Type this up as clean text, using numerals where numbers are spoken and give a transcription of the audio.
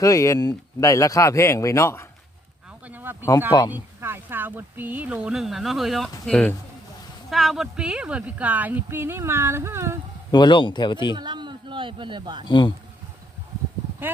เคยเห็นได้ราคาแพงไว้เนาะ เอาก็ยังว่าปี หอมป้อม กายนี่ขายซาวบดปีโลหนึ่งนะเนาะเฮ้ยเนาะ เออ ซาวบดปีเบิดปีกายนี่ปีนี้มาแล้วฮะ ว่าลงแถวที่ มาล่ำมันลอยไปเลยบาท อืม